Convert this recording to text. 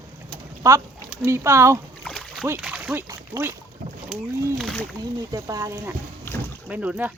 ปั๊บมีเปล่า อุ้ยอุ้ยอุ้ย อุ้ยลูกนี้มีแต่ปลาเลยน่ะ ไม่หนุนเนอะ